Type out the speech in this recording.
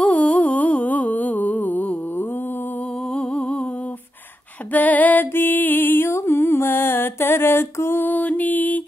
حبابي يما تركوني.